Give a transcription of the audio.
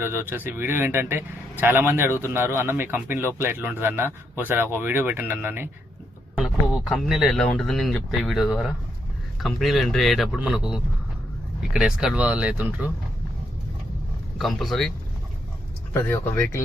ఈరోజు వచ్చేసి వీడియో ఏంటంటే, చాలామంది అడుగుతున్నారు, అన్న మీ కంపెనీ లోపల ఎట్లుంటుంది అన్న, ఒకసారి ఒక వీడియో పెట్టండి అన్న అని. మనకు కంపెనీలో ఎలా ఉంటుందని నేను చెప్తే ఈ వీడియో ద్వారా. కంపెనీలో ఎంట్రీ అయ్యేటప్పుడు మనకు ఇక్కడ ఎస్కార్ట్ వాళ్ళు అవుతుంటారు. కంపల్సరీ ప్రతి ఒక్క వెహికల్.